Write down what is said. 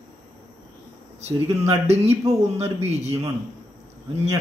ശരിക്കും നടുങ്ങിപ്പോകുന്നൊരു BGM ആണ്.